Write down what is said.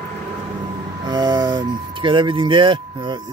It's got everything there.